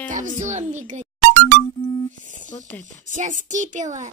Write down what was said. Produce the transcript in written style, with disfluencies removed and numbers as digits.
Там зомби. Вот это. Сейчас скипела.